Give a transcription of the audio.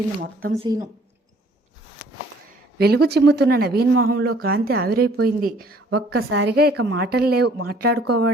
మొత్తం సీను. వెలుగు చిమ్ముతున్న నవీన్ మొహంలో కాంతి ఆవిరైపోయింది. ఒక్కసారిగా ఇక మాటలు లేవు. మాట్లాడుకోవడం.